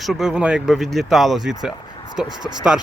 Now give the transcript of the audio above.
Щоб воно якби відлітало звідси в старший.